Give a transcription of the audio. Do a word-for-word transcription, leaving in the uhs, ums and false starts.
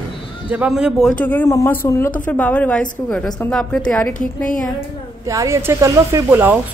जब आप मुझे बोल चुके हो कि मम्मा सुन लो, तो फिर बाबा रिवाइज क्यों कर रहे हो? इसका मतलब आपकी तैयारी ठीक नहीं है। तैयारी अच्छे कर लो फिर बुलाओ।